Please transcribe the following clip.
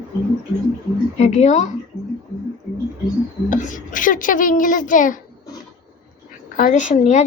Ne diyor? Türkçe ve İngilizce. Kardeşim, niye?